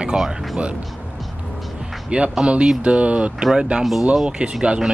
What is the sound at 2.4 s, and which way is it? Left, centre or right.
Speech, right.